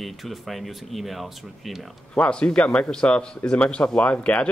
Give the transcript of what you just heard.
To the frame using email through Gmail. Wow, so you've got Microsoft, is it Microsoft Live Gadget?